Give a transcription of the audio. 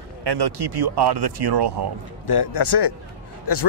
And they'll keep you out of the funeral home. That's it. That's